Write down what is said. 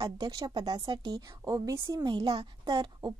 अध्यक्षपदासाठी OBC महिला तर.